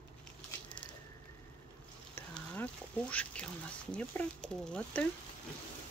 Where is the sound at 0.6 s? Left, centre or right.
Centre.